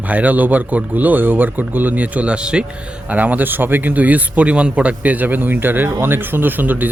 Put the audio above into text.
Viral ওভারকোটগুলো, ওই ওভারকোটগুলো নিয়ে চলে আসছি। আর আমাদের শপে কিন্তু ইউজ পরিমাণ প্রোডাক্ট পেয়ে যাবেন উইন্টারের, অনেক সুন্দর সুন্দর।